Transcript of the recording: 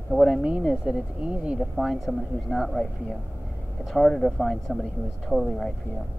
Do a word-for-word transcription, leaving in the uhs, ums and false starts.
And what I mean is that it's easy to find someone who's not right for you. It's harder to find somebody who is totally right for you.